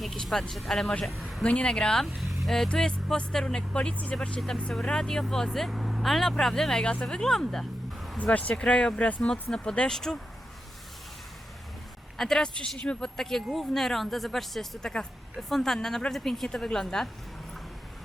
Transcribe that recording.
Jakiś pan szedł, ale może go nie nagrałam. Tu jest posterunek policji, zobaczcie, tam są radiowozy, ale naprawdę mega to wygląda. Zobaczcie, krajobraz mocno po deszczu. A teraz przyszliśmy pod takie główne rondo. Zobaczcie, jest tu taka fontanna, naprawdę pięknie to wygląda.